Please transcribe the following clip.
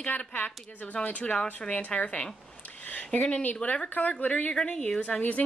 Got a pack because it was only $2 for the entire thing. You're going to need whatever color glitter you're going to use. I'm using